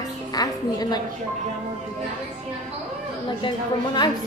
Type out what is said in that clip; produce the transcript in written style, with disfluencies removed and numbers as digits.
Ask me, and like from what I've